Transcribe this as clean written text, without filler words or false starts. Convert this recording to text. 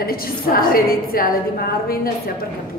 Necessaria iniziale di Marvin, sia perché appunto.